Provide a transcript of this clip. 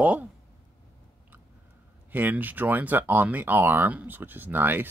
Hinge joints on the arms, which is nice.